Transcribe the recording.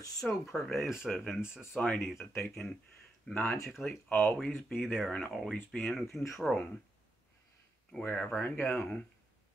So pervasive in society that they can magically always be there and always be in control wherever I go.